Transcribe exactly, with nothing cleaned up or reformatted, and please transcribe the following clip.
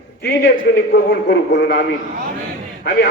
দিনের জন্য কবুল করুক, বলুন আমিন। আমি।